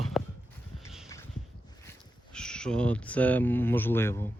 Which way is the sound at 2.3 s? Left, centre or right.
Centre.